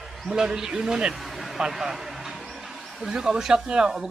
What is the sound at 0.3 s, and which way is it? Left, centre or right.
Speech, centre.